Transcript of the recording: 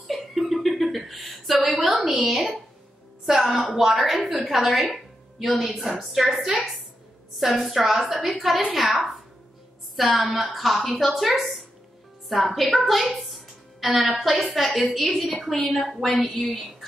So we will need some water and food coloring. You'll need some stir sticks, some straws that we've cut in half, some coffee filters, some paper plates, and then a place that is easy to clean when you